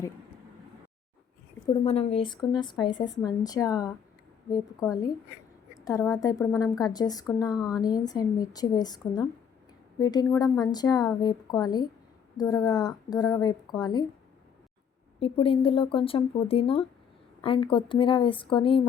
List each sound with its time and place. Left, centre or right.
1.8 s a woman's voice: left
15.2 s speech: left